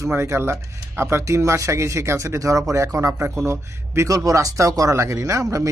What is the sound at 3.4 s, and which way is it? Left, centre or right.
Speech, right.